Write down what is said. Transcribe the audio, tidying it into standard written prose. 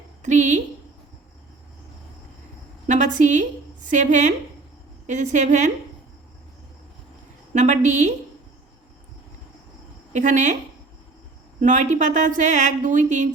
3, number C 7, এই যে 7, number D এখানে 9টি পাতা আছে, 1 2 3।